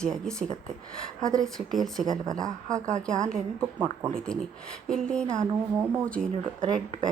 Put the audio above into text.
ಈಸಿಯಾಗಿ ಸಿಗುತ್ತೆ. ಆದರೆ ಸಿಟಿಯಲ್ಲಿ ಸಿಗಲ್ವಲ್ಲ, ಹಾಗಾಗಿ ಆನ್ಲೈನಲ್ಲಿ ಬುಕ್ ಮಾಡ್ಕೊಂಡಿದ್ದೀನಿ. ಇಲ್ಲಿ ನಾನು ಹೋಮೋಜಿನ ರೆಡ್.